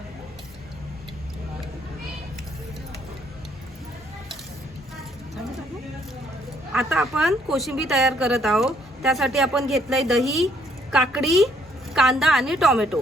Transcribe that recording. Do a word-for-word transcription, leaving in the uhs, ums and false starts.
आता आपण कोशिंबीर तयार करत आहोत. त्यासाठी आपण घेतलंय दही, काकडी, कांदा आणि टोमॅटो.